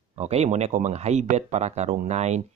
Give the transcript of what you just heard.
Okay, mo ni ako mga high bet para karong 9.